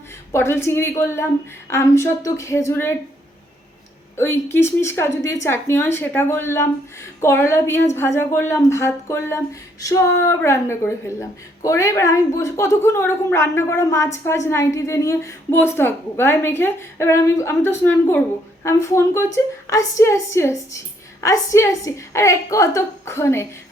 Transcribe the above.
পটল চিংড়ি করলাম, আমসত্ত্ব খেজুরের ওই কিশমিশ কাজু দিয়ে চাটনি হয় সেটা করলাম, করলা পেঁয়াজ ভাজা করলাম, ভাত করলাম, সব রান্না করে ফেললাম। করে এবার আমি বসে কতক্ষণ ওরকম রান্না করা মাছ ফাছ নাইটিতে নিয়ে বসে থাকবো গায়ে মেখে। এবার আমি আমি তো স্নান করবো, আমি ফোন করছি, আসছি আসছি আসছি আসছি আসছি, আরে কতক্ষণে।